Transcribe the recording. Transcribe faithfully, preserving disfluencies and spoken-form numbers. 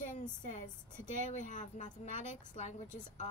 Says, today we have mathematics, languages,